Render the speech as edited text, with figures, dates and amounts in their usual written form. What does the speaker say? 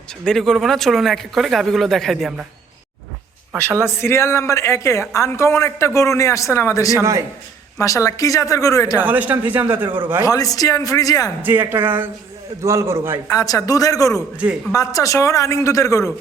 আচ্ছা, দেরি করবো না, চলুন এক এক করে গাভীগুলো দেখাই দিই আমরা। মাশাল্লাহ, সিরিয়াল নাম্বার 1-এ আনকমন একটা গরু নিয়ে আসছেন আমাদের সামনে। মাশাল্লাহ, কি জাতের গরু এটা? হলস্টাইন ফ্রিজিয়ান জাতের গরু ভাই। Holstein Friesian. জি, একটা দোয়াল গরু ভাই। আচ্ছা, দুধের গরু। জি। বাচ্চা সহ রানিং দুধের গরু।